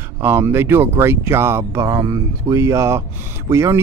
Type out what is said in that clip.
They do a great job. We only